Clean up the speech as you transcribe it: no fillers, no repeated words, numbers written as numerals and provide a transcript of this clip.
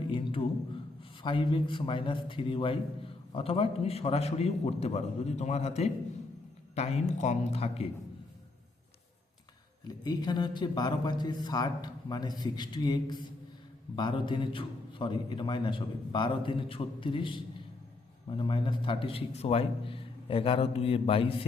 Into 5x minus 3y, অথবা তুমি সরাসরিও করতে পারো যদি তোমার হাতে টাইম কম থাকে। তাহলে এইখানে হচ্ছে 12 পাঁচে 60 মানে 60 এক্স, 12 তিনে, সরি, এটা মাইনাস হবে, 12 তিনে 36 মানে -36 ওয়াই, 11 দুয়ে 22।